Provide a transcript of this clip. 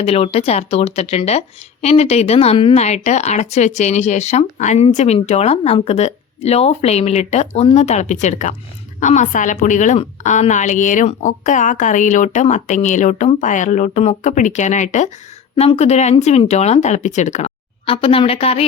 ഇതിലോട്ട് ചേർത്ത് കൊടുത്തിട്ടുണ്ട്. എന്നിട്ട് ഇത് നന്നായിട്ട് അടച്ചു വെച്ചതിന് ശേഷം 5 മിനിറ്റോളം നമുക്കിത് ലോ ഫ്ലെയിമിലിട്ട് ഒന്ന് തിളപ്പിച്ചെടുക്കാം. ആ മസാലപ്പൊടികളും ആ നാളികേരവും ഒക്കെ ആ കറിയിലോട്ട് മത്തങ്ങയിലോട്ടും പയറിലോട്ടും ഒക്കെ പിടിക്കാനായിട്ട് നമുക്കിതൊരു 5 മിനിറ്റോളം തിളപ്പിച്ചെടുക്കണം. അപ്പോൾ നമ്മുടെ കറി